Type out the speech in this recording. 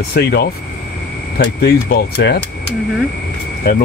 The seat off, take these bolts out, and